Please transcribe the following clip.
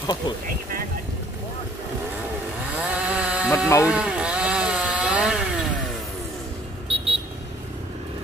Mất màu.